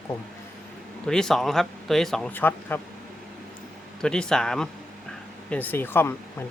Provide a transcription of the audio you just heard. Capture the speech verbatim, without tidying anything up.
กลม ตัวที่ สอง ครับ ตัวที่สอง short ครับ ตัวที่ สาม เป็น C-COM เหมือน